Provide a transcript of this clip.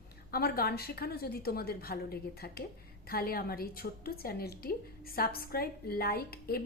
আমার গান শেখানো যদি তোমাদের ভালো লেগে থাকে তাহলে আমার এই ছোট্ট চ্যানেলটি সাবস্ক্রাইব, লাইক।